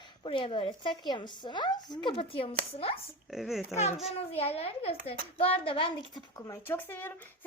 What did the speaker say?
Buraya böyle takıyor musunuz? Kapatıyor musunuz? Evet Ayraç. Kaldığınız yerleri göster. Bu arada ben de kitap okumayı çok seviyorum.